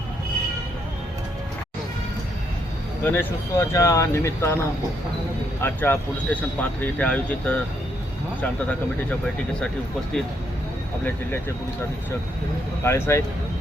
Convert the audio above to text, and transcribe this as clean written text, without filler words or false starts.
गणेशोत्सवाच्या निमित्तानं आजच्या पोलीस स्टेशन पाथरी येथे आयोजित शांतता कमिटीच्या बैठकीसाठी उपस्थित आपल्या जिल्ह्याचे पोलीस अधीक्षक काळेसाहेब.